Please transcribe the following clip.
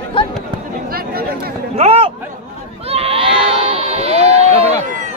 No!